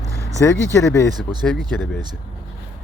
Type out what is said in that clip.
Sevgi kelebeğisi bu. Sevgi kelebeğisi.